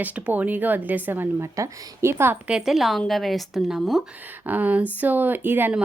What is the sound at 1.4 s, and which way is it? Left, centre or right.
Speech, right.